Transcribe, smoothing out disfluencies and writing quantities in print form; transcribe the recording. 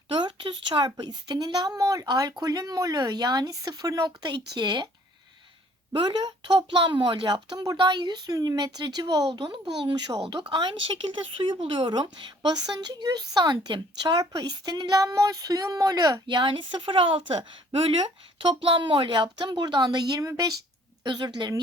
400 çarpı istenilen mol alkolün molü yani 0,2 bölü toplam mol yaptım. Buradan 100 mm civa olduğunu bulmuş olduk. Aynı şekilde suyu buluyorum. Basıncı 100 santim çarpı istenilen mol suyun molü yani 0,6 bölü toplam mol yaptım. Buradan da 25, özür dilerim.